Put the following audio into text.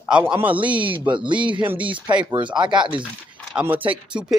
I'm gonna leave, but leave him these papers. I got this. I'm gonna take two pictures.